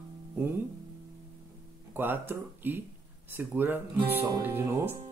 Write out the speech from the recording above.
1, 4 e segura no sol ali de novo.